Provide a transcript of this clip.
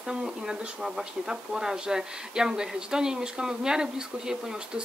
Temu i nadeszła właśnie ta pora, że ja mogę jechać do niej. Mieszkamy w miarę blisko siebie, ponieważ to jest